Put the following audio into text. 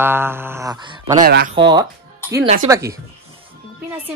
মানে ৰাসত কি নাচিবা কি? গোপী নাচিম।